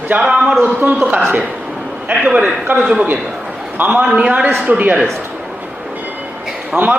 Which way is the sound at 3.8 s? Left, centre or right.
Right.